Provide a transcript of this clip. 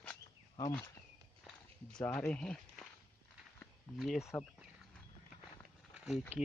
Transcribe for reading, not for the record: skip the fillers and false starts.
हम जा रहे हैं। ये सब एक ही।